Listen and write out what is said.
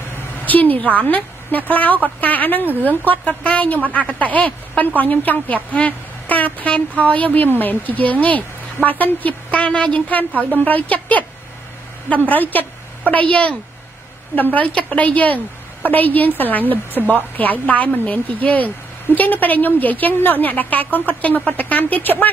ជានិរន្តរ៍ណា។ អ្នកខ្លះគាត់កែអាហ្នឹងរឿងគាត់ គាត់កែ ខ្ញុំអត់អគតិទេ ប៉ុន្តែគាត់ខ្ញុំចង់ប្រាប់ថា ការថែមថយវាមិនមែនជាយើងទេ។ បើសិនជាកាលណាយើងថែមថយតម្រូវចិត្តទៀត តម្រូវចិត្តប្តីយើង តម្រូវចិត្តប្តីយើង ប្តីយើងស្រឡាញ់សបកក្រៅដែលមិនមែនជាយើង។ អញ្ចឹងនៅពេលដែលខ្ញុំនិយាយចឹង អ្នកដែលកែកូនគាត់ចេញមកប្រតិកម្មទៀតច្បាស់។